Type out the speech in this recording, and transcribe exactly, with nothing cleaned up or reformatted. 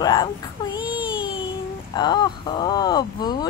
Queen. Oh,